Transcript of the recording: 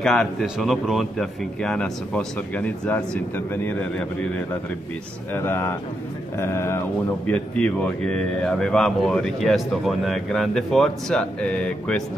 Carte sono pronte affinché ANAS possa organizzarsi, intervenire e riaprire la 3 bis. Era un obiettivo che avevamo richiesto con grande forza e questo.